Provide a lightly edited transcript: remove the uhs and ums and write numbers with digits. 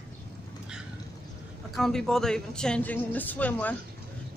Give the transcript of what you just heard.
I can't be bothered even changing in the swimwear.